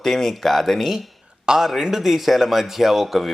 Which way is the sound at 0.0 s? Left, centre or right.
Centre.